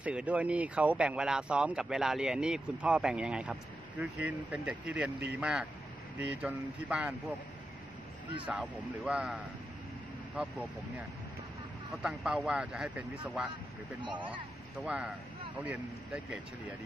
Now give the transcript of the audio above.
สือด้วยนี่เขาแบ่งเวลาซ้อมกับเวลาเรียนนี่คุณพ่อแบ่งยังไงครับ คือคีนเป็นเด็กที่เรียนดีมาก ดีจนที่บ้านพวก พี่สาวผมหรือว่า ครอบครัวผมเนี่ย เขาตั้งเป้าว่าจะให้เป็นวิศวะหรือเป็นหมอ เพราะว่าเขาเรียนได้เกรดเฉลี่ย